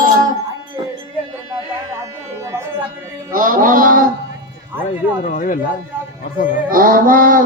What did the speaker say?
ஆமா. ஆமா.